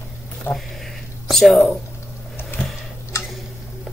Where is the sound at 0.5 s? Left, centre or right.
Left.